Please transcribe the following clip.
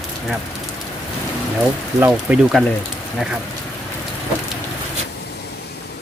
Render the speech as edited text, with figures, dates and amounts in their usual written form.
นะครับ เดี๋ยวเราไปดูกันเลยนะครับ